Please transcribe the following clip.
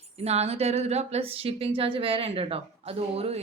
ഈ 460 രൂപ plus shipping charge വേറെ ഉണ്ട് കേട്ടോ. അത് ഓരോ.